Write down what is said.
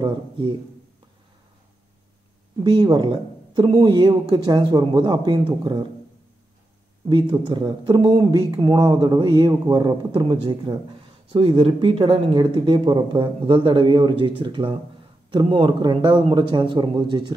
ஏ, B வரல. திரும்பவும் ஏவுக்கு chance வரும்போது அப்பயும் தூக்குறார், பி தோத்துறார். திரும்பவும் பிக்கு மூணாவது தடவை ஏவுக்கு வர்றப்போ திரும்ப ஜெயிக்கிறார். ஸோ இது ரிப்பீட்டடாக நீங்கள் எடுத்துக்கிட்டே போகிறப்ப முதல் தடவையே அவர் ஜெயிச்சிருக்கலாம், திரும்ப அவருக்கு ரெண்டாவது முறை சான்ஸ் வரும்போது ஜெயிச்சிருக்கலாம்.